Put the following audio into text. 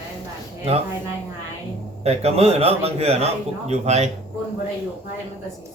ບາດແຜພາຍໃນຫາຍ. ແປດເກົ້າມື້ເນາະ ບາງເທື່ອເນາະ ຢູ່ໄຟ. ຄົນບໍ່ໄດ້ຢູ່ໄຟມັນກໍຊິ